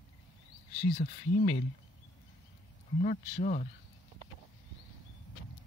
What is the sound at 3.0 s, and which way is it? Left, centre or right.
Speech, left.